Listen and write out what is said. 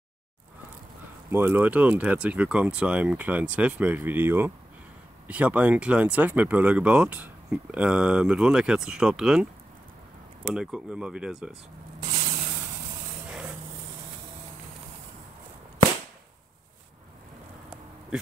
Moin Leute und herzlich willkommen zu einem kleinen Selfmade-Video. Ich habe einen kleinen Selfmade-Böller gebaut, mit Wunderkerzenstaub drin. Und dann gucken wir mal, wie der so ist. Ich